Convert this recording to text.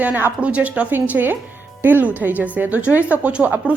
અને આપણું જે સ્ટફિંગ છે એ ઢીલું થઈ જશે. તો જોઈ શકો છો, આપણું.